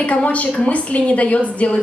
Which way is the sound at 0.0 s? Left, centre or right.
Left.